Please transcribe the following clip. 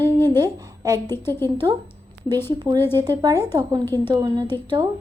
নিলে একদিকটা কিন্তু বেশি পুড়ে যেতে পারে, তখন কিন্তু অন্য দিকটাও।